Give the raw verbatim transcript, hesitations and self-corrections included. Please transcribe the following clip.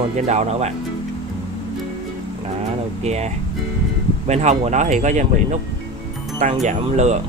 Trên đầu nữa các bạn. Đó, Nokia. Bên hông của nó thì có trang bị nút tăng giảm lượng.